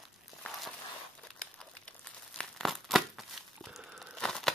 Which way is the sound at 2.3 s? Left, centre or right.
Centre.